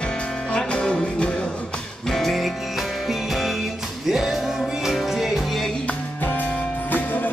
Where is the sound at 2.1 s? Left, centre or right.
Centre.